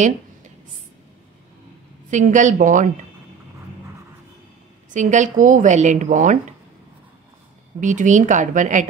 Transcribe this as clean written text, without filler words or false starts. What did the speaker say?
Single bond, single covalent bond between carbon atom.